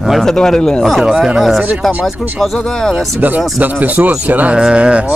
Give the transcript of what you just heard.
Marcelo Amarelando. Não, mas ele tá mais por causa da segurança. Das pessoas, será? É.